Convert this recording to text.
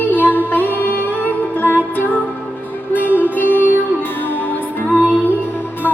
ยังเป๋นกระจก แว่นแก้วเงาใส บ